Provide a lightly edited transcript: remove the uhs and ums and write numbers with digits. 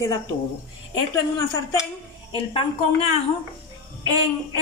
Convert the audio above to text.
Queda todo. Esto en una sartén, el pan con ajo en